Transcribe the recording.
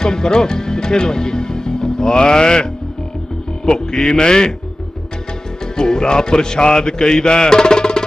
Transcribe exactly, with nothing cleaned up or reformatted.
हुक्म करो कित्थे लवाइए? ओए भुक्की नहीं, पूरा प्रसाद कहीदा।